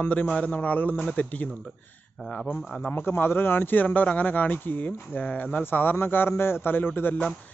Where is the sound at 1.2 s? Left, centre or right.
Left.